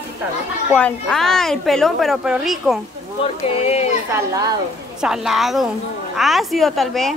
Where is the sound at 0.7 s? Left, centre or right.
Centre.